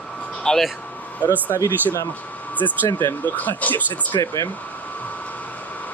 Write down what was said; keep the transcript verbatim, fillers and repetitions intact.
Ale rozstawili się nam ze sprzętem dokładnie przed sklepem.